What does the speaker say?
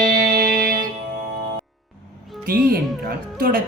தீ என்றால் தொட.